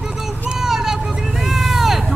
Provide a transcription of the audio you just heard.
Go, go, one, now go get it in.